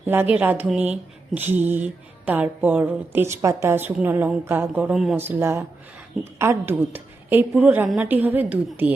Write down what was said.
লাগে রাঁধুনি, ঘি, তারপর তেজপাতা, শুকনো লঙ্কা, গরম মশলা আর দুধ। এই পুরো রান্নাটি হবে দুধ দিয়ে।